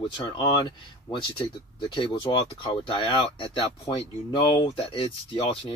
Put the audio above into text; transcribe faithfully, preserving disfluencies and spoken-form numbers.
Would turn on. Once you take the, the cables off, the car would die out. At that point, you know that it's the alternator.